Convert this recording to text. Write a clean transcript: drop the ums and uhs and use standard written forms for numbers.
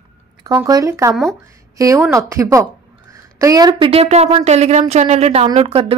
କ'ଣ କହିଲେ? କାମ ହେଉନଥିବ। ତ ୟାର PDFଟା ଆପଣ ଟେଲିଗ୍ରାମ ଚ୍ୟାନେଲରେ ଡାଉନଲୋଡ଼ କରିଦେବେ।